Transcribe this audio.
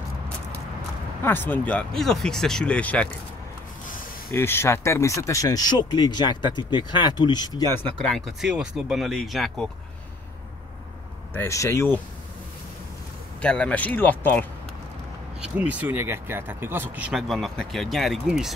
Azt mondja, izofixes ülések, és hát természetesen sok légzsák, tehát itt még hátul is vigyáznak ránk a C-oszlopban a légzsákok. Teljesen jó, kellemes illattal és gumiszőnyegekkel, tehát még azok is megvannak neki a gyári gumiszőnyegek.